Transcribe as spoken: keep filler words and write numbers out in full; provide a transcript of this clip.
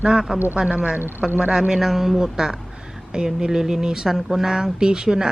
Nakakabuka naman. Pag marami ng muta, ayun, nililinisan ko ng tissue na.